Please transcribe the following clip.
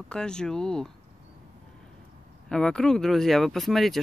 Покажу. А вокруг, друзья, вы посмотрите,